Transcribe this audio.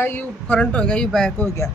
You front हो गया, you back हो गया।